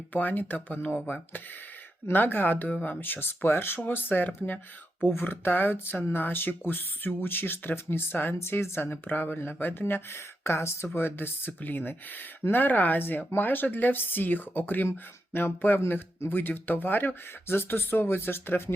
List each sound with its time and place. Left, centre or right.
0.1 s speech: left
14.8 s speech: left